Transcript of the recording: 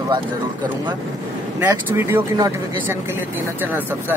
बात जरूर करूंगा। नेक्स्ट वीडियो की नोटिफिकेशन के लिए तीनों चैनल सब्सक्राइब।